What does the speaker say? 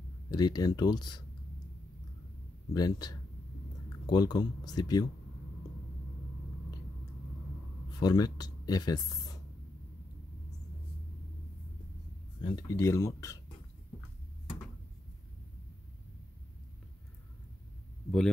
Read and tools, brand Qualcomm CPU, format FS and EDL mode. Volume.